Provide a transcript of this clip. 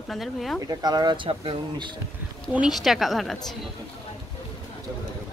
আপনাদের ভাইয়া? এটা কালার আছে আপনার 19টা। 19টা কালার আছে।